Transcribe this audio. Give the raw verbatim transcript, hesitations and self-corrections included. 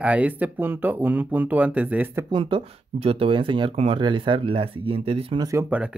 A este punto, un punto antes de este punto, yo te voy a enseñar cómo realizar la siguiente disminución para que